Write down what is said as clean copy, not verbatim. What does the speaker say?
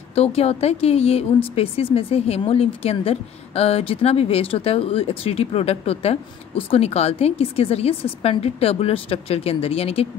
तो क्या होता है कि ये उन स्पेसिस में से हेमोलिम्फ के अंदर जितना भी वेस्ट होता है, एक्सक्रीटरी प्रोडक्ट होता है, उसको निकालते हैं। किसके ज़रिए? Suspended tubular structure के अंदर, यानी कि।